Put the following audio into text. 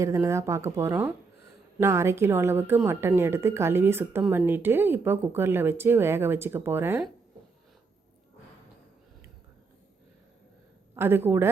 தான் பார்க்க போகிறோம். நான் 1/2 கிலோ அளவுக்கு மட்டன் எடுத்து கழுவி சுத்தம் பண்ணிவிட்டு இப்போ குக்கரில் வச்சு வேக வச்சுக்க போகிறேன். அது கூட